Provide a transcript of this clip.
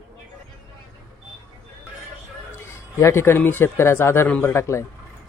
या ठिकाणी मी शेतकऱ्याचा आधार नंबर टाकला आहे.